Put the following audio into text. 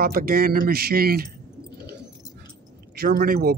Propaganda machine. Germany will